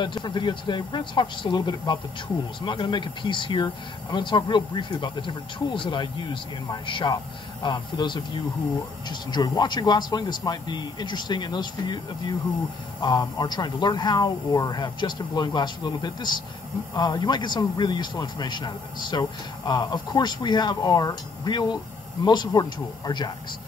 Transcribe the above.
A different video today. We're going to talk just a little bit about the tools. I'm not going to make a piece here. I'm going to talk real briefly about the different tools that I use in my shop. For those of you who just enjoy watching glassblowing, this might be interesting, and those of you who are trying to learn how or have just been blowing glass for a little bit, this you might get some really useful information out of this. So, of course, we have our real most important tool, our jacks.